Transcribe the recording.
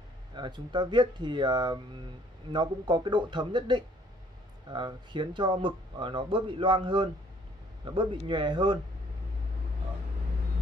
Chúng ta viết thì nó cũng có cái độ thấm nhất định, khiến cho mực nó bớt bị loang hơn, nó bớt bị nhòe hơn.